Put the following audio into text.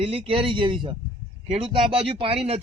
લીલી કેરી જેવી છે. ખેડૂતના આ બાજુ પાણી નથી.